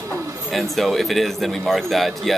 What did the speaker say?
And so if it is, then we mark that yes.